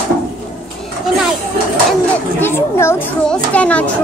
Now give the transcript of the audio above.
Did you know trolls stand on